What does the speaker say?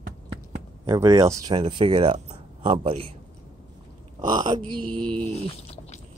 Everybody else is trying to figure it out. Huh, buddy? Augie!